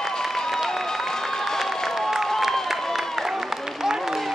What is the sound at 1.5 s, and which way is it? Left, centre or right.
Crowd, centre.